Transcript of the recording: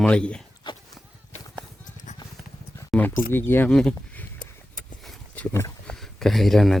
મળીએ. માં પૂગી ગયા અમે. જો કાયરાના.